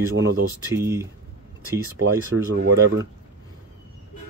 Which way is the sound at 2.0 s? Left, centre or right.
Right.